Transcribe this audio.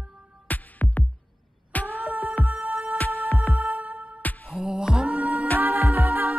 Ho hum.